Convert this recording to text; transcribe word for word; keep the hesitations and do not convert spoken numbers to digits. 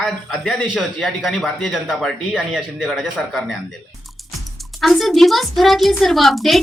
हा अध्यादेशच या ठिकाणी भारतीय जनता पार्टी आणि या शिंदे गटाच्या सरकारने आणलेला आहे. आमचे दिवसभरातले सर्व अपडेट.